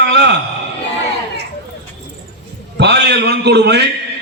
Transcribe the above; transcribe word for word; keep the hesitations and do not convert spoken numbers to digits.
பாலியல் வன்கொடுமை.